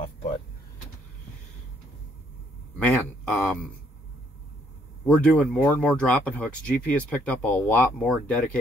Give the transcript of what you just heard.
But man, we're doing more and more dropping hooks. GP has picked up a lot more dedicated.